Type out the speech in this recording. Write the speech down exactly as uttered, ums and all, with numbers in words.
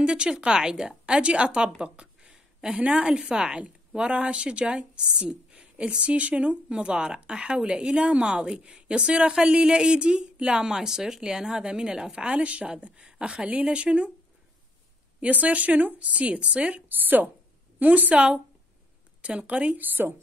عندك القاعدة، أجي أطبق هنا الفاعل وراها شو جاي؟ see. ال see شنو؟ مضارع، أحوله إلى ماضي. يصير أخلي له ed؟ لا، ما يصير، لأن هذا من الأفعال الشاذة. أخلي له شنو؟ يصير شنو؟ see تصير saw، مو saw، تنقري saw.